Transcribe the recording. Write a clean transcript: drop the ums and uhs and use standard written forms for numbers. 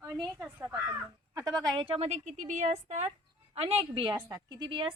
अनेक असतात आपण म्हणू. आता बघा, याच्यामध्ये किती बिया असतात? अनेक बिया असतात. किती बिया?